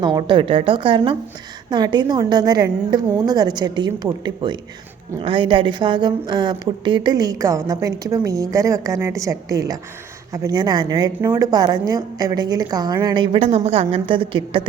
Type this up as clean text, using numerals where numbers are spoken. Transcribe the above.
നോട്ടം ഇട്ടു കേട്ടോ. കാരണം നാട്ടിൽ നിന്ന് കൊണ്ടുവന്ന 2-3 കറിച്ചട്ടിയും പൊട്ടിപ്പോയി. അതിന്റെ അടിഭാഗം പൊട്ടിയിട്ട് ലീക്കാവുന്നു. അപ്പോൾ എനിക്കിപ്പോൾ മീൻ കറി വെക്കാനായിട്ട് ചട്ടിയില്ല. അപ്പം ഞാൻ അനുവേട്ടനോട് പറഞ്ഞു എവിടെയെങ്കിലും കാണുകയാണെങ്കിൽ ഇവിടെ നമുക്ക് അങ്ങനത്തത് കിട്ടത്തില്ല.